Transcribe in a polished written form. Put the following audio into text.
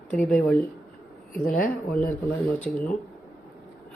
3/1. இதில் 1 இருக்க மாதிரி வச்சுக்கணும்.